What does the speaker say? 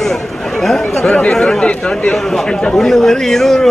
ஒன்று வெறும் 20.